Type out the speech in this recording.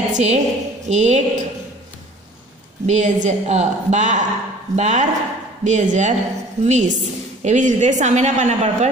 છે 1/2012/2020. એવી જ રીતે સામેના પાના પર.